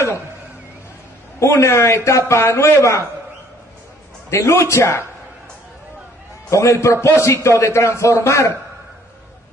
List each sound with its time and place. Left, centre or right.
1.4 s a man's voice: left
4.3 s a man's voice: left
6.5 s a man's voice: left